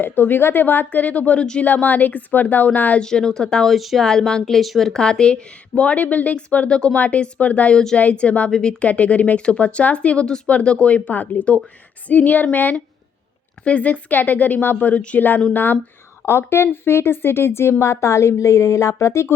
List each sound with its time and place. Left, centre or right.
0.0 s speech: left
3.0 s a woman's voice: centre
3.7 s speech: centre
4.0 s a woman's voice: centre
8.9 s a woman's voice: left
13.7 s speech: left
16.2 s speech: left